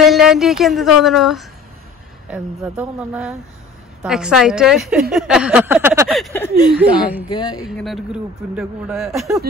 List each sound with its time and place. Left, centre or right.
0.0 s speech: centre
7.2 s speech: centre
7.6 s speech: centre